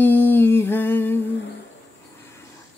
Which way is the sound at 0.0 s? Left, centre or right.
Left.